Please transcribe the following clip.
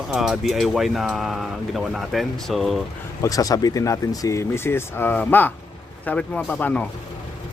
DIY na ginawa natin. So, pagsasabitin natin si Mrs. Ma, sabit mo ma paano?